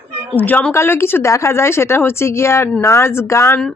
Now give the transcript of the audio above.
জমকালো কিছু দেখা যায়, সেটা হচ্ছে গিয়া নাচ গান।